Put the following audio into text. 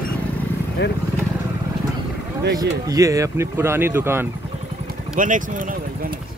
फिर देखिए ये है अपनी पुरानी दुकान। 1x में होना भाई, 1x।